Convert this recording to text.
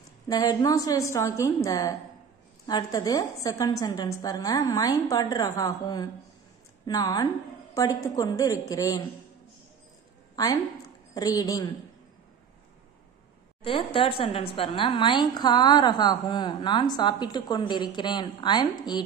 The headmaster is talking the. அடுத்தது second sentence பாருங்க. My but ரஹா ஹூம், நான் படித்து கொண்டு இருக்கிறேன். I am reading. அடுத்து தேர்ட் சென்டென்ஸ் பாருங்க. மை கா ரஹா ஹூம், நான் சாப்பிட்டு கொண்டிருக்கிறேன். I am.